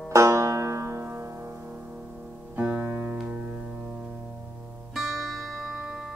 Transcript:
(no speech)